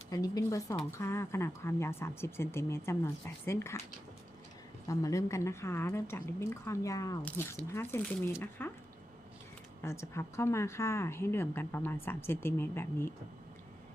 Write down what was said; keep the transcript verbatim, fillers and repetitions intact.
และริบบิ้นเบอร์สองค่ะ ขนาดความยาว สามสิบเซนติเมตรจำนวน แปด เส้นค่ะ เรามาเริ่มกันนะคะ เริ่มจากริบบิ้นความยาว หกสิบห้าเซนติเมตรนะคะ เราจะพับเข้ามาค่ะ ให้เหลื่อมกันประมาณ สามเซนติเมตรแบบนี้